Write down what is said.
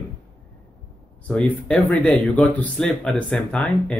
So if every day you go to sleep at the same time and